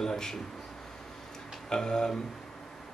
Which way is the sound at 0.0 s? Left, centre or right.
Centre.